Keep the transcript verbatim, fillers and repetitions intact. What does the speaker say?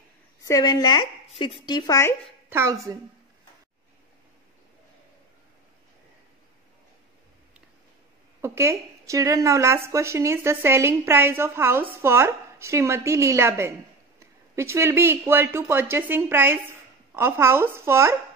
seven lakh sixty-five thousand. Okay, children, now last question is the selling price of house for Srimati Leela Ben, which will be equal to purchasing price of house for